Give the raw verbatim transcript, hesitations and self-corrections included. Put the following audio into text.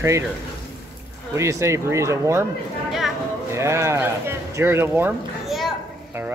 Crater. What do you say, Bree? Is it warm? Yeah. Yeah. Jared, is it warm? Yeah. All right.